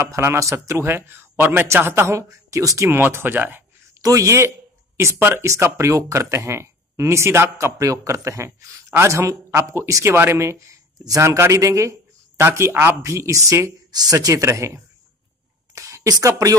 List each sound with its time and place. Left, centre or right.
0.0 s speech: right
2.9 s speech: right
4.0 s speech: right
13.9 s speech: right
15.7 s a sound: right
16.3 s speech: right